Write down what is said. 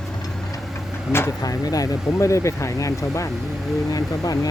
มันจะถ่ายไม่ได้แต่ผมไม่ได้ไปถ่ายงานชาวบ้านงานชาวบ้านงาน